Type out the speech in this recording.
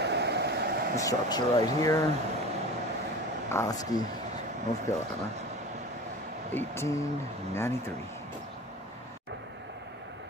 The structure right here, Ahoskie, North Carolina, 1893.